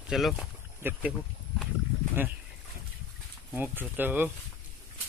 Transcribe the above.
चलो देखते हो, मैं मुख धोता हूँ।